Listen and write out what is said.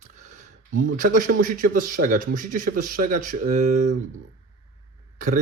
Czego się musicie wystrzegać? Musicie się wystrzegać.